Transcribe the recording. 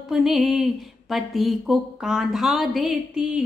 अपने पति को कांधा देती।